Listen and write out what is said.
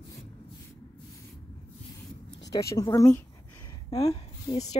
Stretching for me? Huh? You stretching?